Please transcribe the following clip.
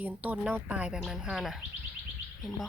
ยืนต้นเน่าตายแบบนั้นค่ะนะ เห็นบ่